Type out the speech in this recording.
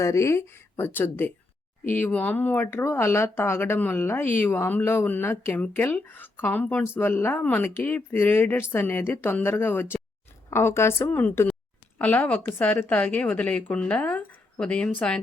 వచ్చుద్ది. ఈ వామ్ వాటరు అలా తాగడం వల్ల ఈ వామ్లో ఉన్న కెమికల్ కాంపౌండ్స్ వల్ల మనకి పీరియడ్స్ అనేది తొందరగా వచ్చే అవకాశం ఉంటుంది. అలా ఒక్కసారి తాగి వదిలేయకుండా ఉదయం సాయంత్రం.